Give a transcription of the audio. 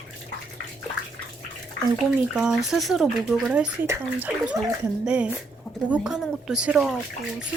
애고미가 스스로 목욕을 할 수 있다면 참 좋을 텐데 목욕하는 것도 싫어하고.